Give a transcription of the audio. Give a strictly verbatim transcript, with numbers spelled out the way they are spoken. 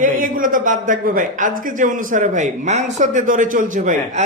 এগুলো তো বাদ থাকবে ভাই। আজকে যে অনুসারে ভাই মাংসতে দরে চলছে ভাই। হ্যাঁ।